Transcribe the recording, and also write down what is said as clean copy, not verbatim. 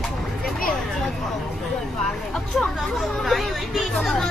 前面的车子对方。啊撞！